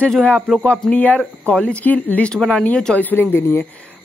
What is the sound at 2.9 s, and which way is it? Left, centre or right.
Speech, left.